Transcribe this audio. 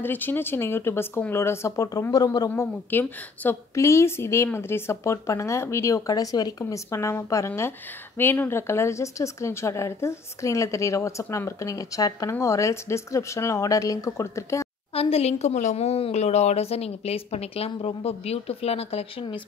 மாதிரி சின்ன சின்ன யூடியூபர்ஸ்க்கு உங்களோட சப்போர்ட் ரொம்ப ரொம்ப ரொம்ப முக்கியம். ஸோ ப்ளீஸ் இதே மாதிரி சப்போர்ட் பண்ணுங்கள். வீடியோ கடைசி வரைக்கும் மிஸ் பண்ணாமல் பாருங்கள். வேணுன்ற colour just screenshot எடுத்து ஸ்க்ரீனில் தெரிகிற வாட்ஸ்அப் நம்பருக்கு நீங்கள் சேட் பண்ணுங்கள். ஆர் எல்ஸ் டிஸ்கிரிப்ஷனில் ஆர்டர் லிங்க் கொடுத்துருக்கேன். அந்த லிங்க் மூலமும் உங்களோட ஆர்டர்ஸை நீங்கள் ப்ளேஸ் பண்ணிக்கலாம். ரொம்ப பியூட்டிஃபுல்லான கலெக்ஷன் மிஸ்.